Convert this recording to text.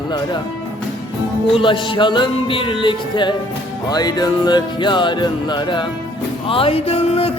Ulaşalım birlikte aydınlık yarınlara. Aydınlık.